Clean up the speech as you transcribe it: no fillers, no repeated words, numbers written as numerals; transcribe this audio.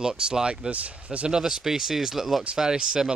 Looks like there's another species that looks very similar.